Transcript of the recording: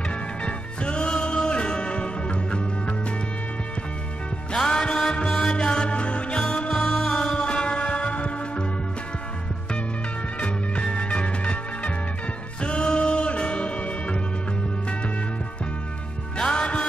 Sulu, nanan madaku nyama. Sulu, nanan.